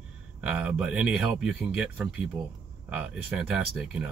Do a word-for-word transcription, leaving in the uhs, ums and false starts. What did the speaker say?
Uh, but any help you can get from people, uh, is fantastic. You know.